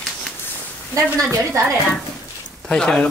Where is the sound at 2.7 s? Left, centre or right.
Centre.